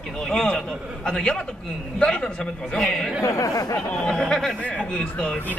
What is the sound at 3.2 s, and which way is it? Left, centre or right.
Speech, left.